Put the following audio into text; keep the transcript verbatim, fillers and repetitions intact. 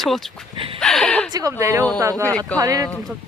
쳐가지고. 허겁지겁 내려오다가 어, 그니까. 다리를 좀.